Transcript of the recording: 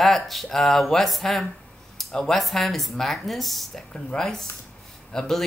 West Ham. West Ham is Magnus, Declan Rice, Billy.